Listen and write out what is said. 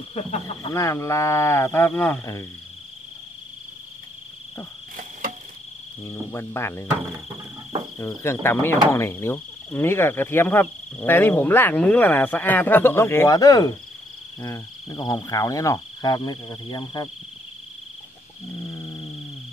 น้ำลาดครับเนาะ เออ เมนูบ้านๆ เลยนะ เออ เครื่องตำมีอย่างห้องนี่ เดี๋ยว มีกับกระเทียมครับ โอ้ แต่นี่ผมล้างมือแล้วนะ สะอาดครับ บ่ต้องกลัวเด้อ เออ นี่ก็หอมขาวเนี่ยเนาะ ครับ มีกับกระเทียมครับ